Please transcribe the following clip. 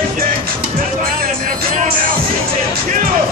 Just like that now. Come on now. Get up.